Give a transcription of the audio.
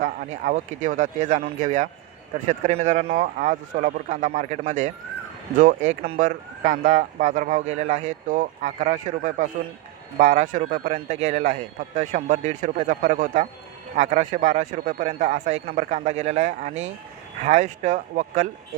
आणि आवक किती होता ते जाणून घेऊया. तर शेतकरी मित्रांनो, आज सोलापूर कांदा मार्केटमध्ये जो एक नंबर कांदा बाजारभाव गेलेला आहे तो 1100 रुपयापासून 1200 रुपयापर्यंत गेलेला आहे. फक्त 100-150 रुपयाचा फरक होता. 1100-1200 रुपयापर्यंत असा एक नंबर कांदा गेलेला आहे आणि हायेस्ट वक्कल.